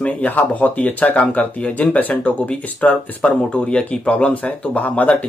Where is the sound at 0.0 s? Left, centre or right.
Left.